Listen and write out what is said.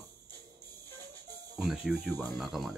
同じ YouTuber の仲間で。